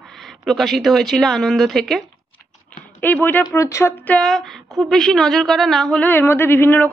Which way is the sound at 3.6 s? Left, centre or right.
Left.